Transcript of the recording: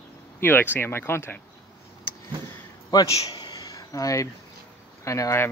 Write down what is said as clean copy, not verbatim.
You like seeing my content. Which, I know I haven't.